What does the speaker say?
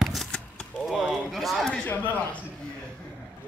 بابا این داشتم می‌شم، ببخشید دیگه.